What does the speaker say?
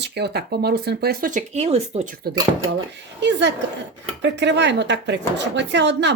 Отак, по Марусин поясочок і листочок туди поклала. І прикриваємо, так прикручуємо. Оця одна.